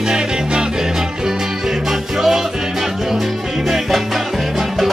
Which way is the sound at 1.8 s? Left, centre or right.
Centre.